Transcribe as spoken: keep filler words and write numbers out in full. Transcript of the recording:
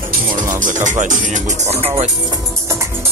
Можно заказать что-нибудь похавать.